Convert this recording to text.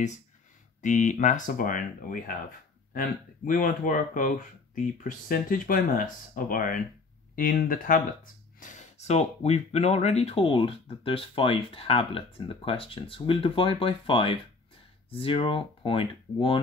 Is the mass of iron that we have, and we want to work out the percentage by mass of iron in the tablets. So we've been already told that there's 5 tablets in the question, so we'll divide by 5, 0.1.